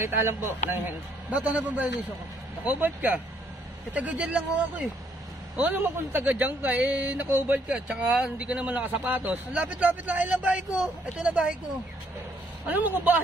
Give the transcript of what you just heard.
Kita lang po. Ba't ano pang violation ko? Nakubad ka. Eh, taga dyan lang ho ako eh. Oo naman kung taga dyan ka, eh nakubad ka. Tsaka hindi ka naman nakasapatos. Ang lapit-lapit lang. Ay lang bahay ko. Ito na bahay ko. Ano mo kung bahay?